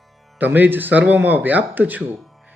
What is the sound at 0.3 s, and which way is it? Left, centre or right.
Speech, right.